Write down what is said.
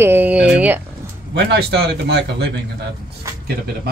When they started to make a living and they'd get a bit of